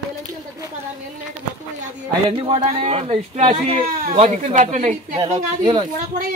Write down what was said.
అవన్నీ కూడా లిస్ట్ రాసి ఒక దిక్కున పెట్టండి. కూడా.